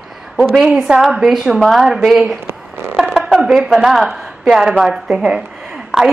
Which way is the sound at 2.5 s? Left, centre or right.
Right.